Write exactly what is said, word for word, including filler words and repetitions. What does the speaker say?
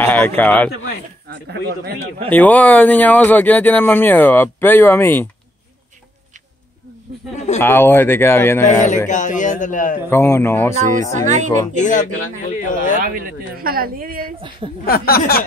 Ay, cabal. ¿Y vos, niña oso, a quién le tienes más miedo? ¿A Pello o a mí? Ah, vos te queda viendo. Le queda viendo. ¿Cómo no? Sí, sí, dijo. A la Lidia.